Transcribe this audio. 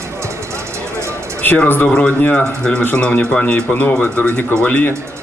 Ще раз доброго дня, вельми шановні пані і панове, дорогі ковалі.